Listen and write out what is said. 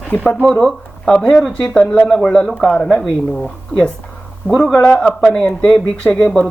23, ಅಭಯರುಚಿ ತಲ್ಲಣಗೊಳ್ಳಲು ಕಾರಣವೇನು? ಎಸ್, ಗುರುಗಳ ಅಪ್ಪಣೆಯಂತೆ ಭಿಕ್ಷೆಗೆ.